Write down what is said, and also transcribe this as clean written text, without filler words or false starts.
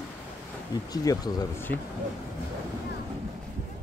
입질이 없어서 그렇지.